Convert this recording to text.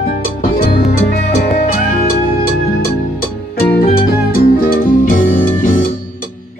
(no speech)